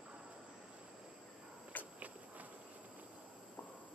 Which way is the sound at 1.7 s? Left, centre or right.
Left.